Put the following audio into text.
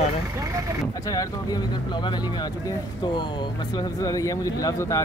अच्छा यार, तो अभी हम इधर पुलोगा वैली में आ चुके हैं। तो मसला सबसे ज़्यादा ये है, मुझे ग्लव्स उतार।